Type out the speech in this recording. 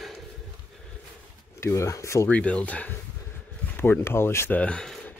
Do a full rebuild. Port and polish the